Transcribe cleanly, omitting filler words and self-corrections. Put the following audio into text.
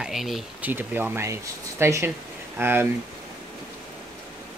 Any GWR managed station.